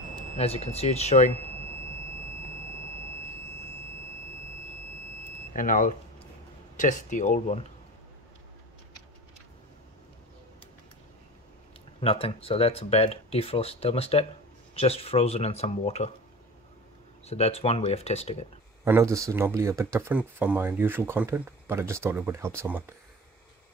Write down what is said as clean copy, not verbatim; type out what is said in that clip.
As you can see, it's showing, and I'll test the old one. Nothing. So that's a bad defrost thermostat, just frozen in some water. So that's one way of testing it. I know this is normally a bit different from my usual content, but I just thought it would help someone.